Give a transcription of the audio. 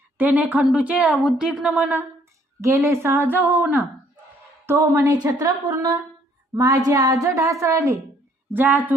तेने खंडूचे उद्विग्न मन गेले सहज होऊन. तो म्हणे, छत्र पूर्ण माझे आज ढासळले. ज्या.